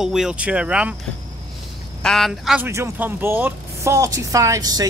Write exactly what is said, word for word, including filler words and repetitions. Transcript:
Wheelchair ramp. And as we jump on board, forty-five seats.